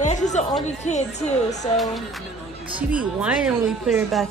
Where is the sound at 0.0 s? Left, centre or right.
Left.